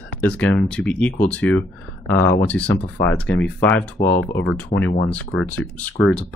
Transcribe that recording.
is going to be equal to, once you simplify, it's going to be 512 over 21 square roots of